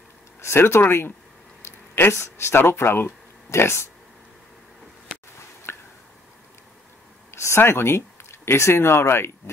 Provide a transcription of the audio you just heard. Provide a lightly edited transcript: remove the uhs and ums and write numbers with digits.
セルトラリン、S シタロプラムです。最後に SNRI。